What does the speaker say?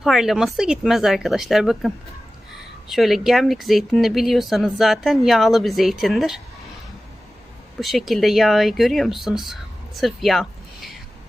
Parlaması gitmez arkadaşlar. Bakın. Şöyle gemlik zeytinini biliyorsanız zaten yağlı bir zeytindir. Bu şekilde yağı görüyor musunuz? Sırf yağ.